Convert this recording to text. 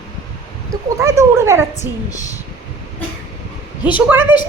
তুই কোথায় দৌড়ে বেড়াচ্ছিস? হিসু করে দিস.